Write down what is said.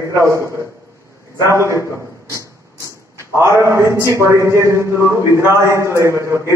Example చెప్తాను. ఆరంభించి పరిత్యజింతులు విఘ్నాయంతులై.